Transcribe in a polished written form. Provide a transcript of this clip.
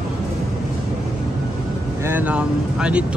And I need to